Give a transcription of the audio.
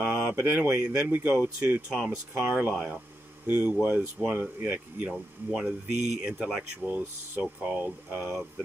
But anyway, then we go to Thomas Carlyle, who was one of, like, you know, one of the intellectuals, so-called, of the